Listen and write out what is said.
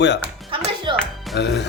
뭐야? 담배 싫어. 에휴.